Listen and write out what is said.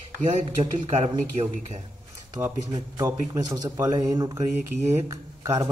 यह एक जटिल कार्बनिक यौगिक है। तो आप इसमें टॉपिक में सबसे पहले ये नोट करिए कि ये एक कार्बन।